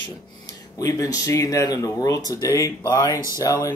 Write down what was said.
We've been seeing that in the world today, buying, selling.